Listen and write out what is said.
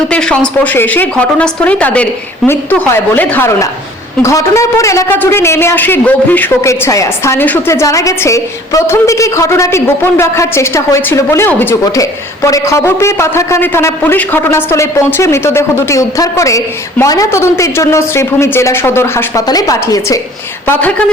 বিদ্যুতের সংস্পর্শে এসে ঘটনাস্থলেই তাদের মৃত্যু হয় বলে ধারণা। ঘটনার পর এলাকা জুড়ে নেমে আসে গভীর শোকের ছায়া। স্থানীয় সূত্রে জানা গেছে, প্রথম দিকে ঘটনাটি গোপন রাখার চেষ্টা হয়েছিল বলে অভিযোগ ওঠে। পরে খবর পেয়ে পাথারকান্দি থানা পুলিশ ঘটনাস্থলে পৌঁছে মৃতদেহ দুটি উদ্ধার করে ময়না তদন্তের জন্য শ্রীভূমি জেলা সদর হাসপাতালে পাঠিয়েছে। পাথারকান্দি।